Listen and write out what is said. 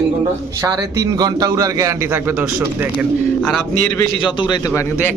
3 ঘন্টা। 3.5 ঘন্টা উড়ার গ্যারান্টি থাকবে দর্শক দেখেন। আর আপনি এর বেশি যত উড়াইতে পারেন, কিন্তু।